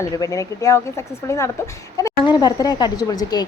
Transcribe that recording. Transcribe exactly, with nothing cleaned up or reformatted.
നല്ലൊരു പെണ്ണിനെ കിട്ടിയാൽ ഓക്കെ, സക്സസ്ഫുള്ളി നടത്തും. അങ്ങനെ ബർത്ത്ഡേ ഒക്കെ അടിച്ച് പൊളിച്ച് കേക്ക്.